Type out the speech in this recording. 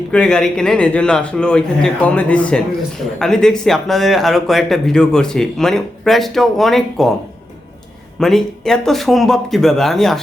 করে গাড়ি কেনেন, এজন্য আসলে ওই ক্ষেত্রে কমে দিচ্ছেন। কমে বেচতে পারি। আমি দেখছি আপনাদের আরো কয়েকটা ভিডিও করছি, মানে প্রাইসটাও অনেক কম, মানে এত সম্ভব কিভাবে? আমি।